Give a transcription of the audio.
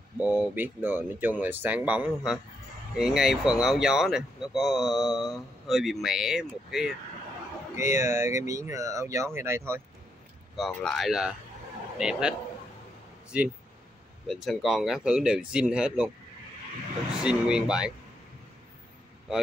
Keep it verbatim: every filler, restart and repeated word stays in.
Bô biết rồi, nói chung là sáng bóng luôn ha. Thì ngay phần áo gió này nó có uh, hơi bị mẻ một cái cái cái miếng áo gió ngay đây thôi, còn lại là đẹp hết, zin, bình xăng con các thứ đều zin hết luôn, zin nguyên bản. Rồi.